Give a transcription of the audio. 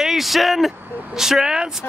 Transportation.